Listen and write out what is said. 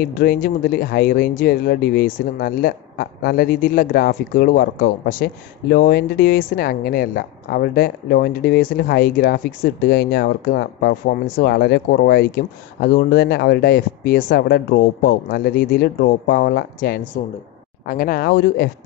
Mid range മുതൽ high range വരെയുള്ള ഡിവൈസിന് നല്ല നല്ല രീതിയിലുള്ള ഗ്രാഫിക്കുകൾ വർക്കാവും. പക്ഷേ ലോ എൻഡ് ഡിവൈസിന് അങ്ങനെയല്ല. അവരുടെ ലോ എൻഡ് ഡിവൈസിൽ ഹൈ ഗ്രാഫിക്സ് ഇട്ട് കഴിഞ്ഞാൽ അവർക്ക് പെർഫോമൻസ് വളരെ കുറവായിരിക്കും. അതുകൊണ്ട് തന്നെ അവരുടെ FPS അവിടെ ഡ്രോപ്പാവും, നല്ല രീതിയിൽ ഡ്രോപ്പ് ആവാനുള്ള ചാൻസും ഉണ്ട്. അങ്ങനെ ആ ഒരു